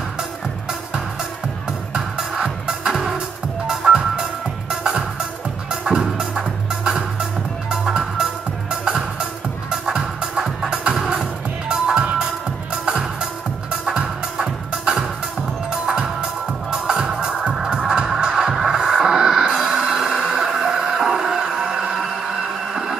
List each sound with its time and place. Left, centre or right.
2.0 s music: centre
11.0 s music: centre
12.8 s music: centre